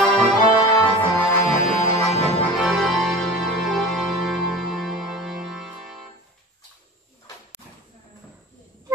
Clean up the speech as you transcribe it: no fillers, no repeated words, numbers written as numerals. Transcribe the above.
(no speech)